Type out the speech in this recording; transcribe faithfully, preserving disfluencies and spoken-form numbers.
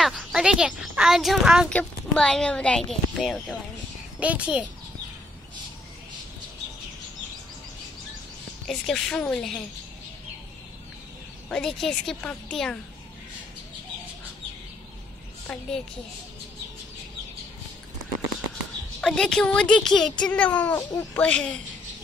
और देखिए आज हम आपके बारे में बताएंगे पेड़ों के बारे में। देखिए इसके फूल हैं और देखिए इसकी पत्तियां, और देखिए और देखिए वो देखिए चंदा मामा ऊपर है।